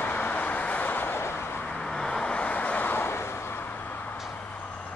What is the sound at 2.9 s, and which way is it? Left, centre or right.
Vehicle, left.